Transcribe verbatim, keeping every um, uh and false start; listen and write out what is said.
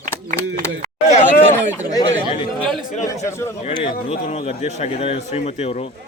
ಹೇಳಿ, ನೂತನವಾಗಿ ಅಧ್ಯಕ್ಷ ಆಗಿದ್ದಾರೆ ಶ್ರೀಮತಿ ಅವರು.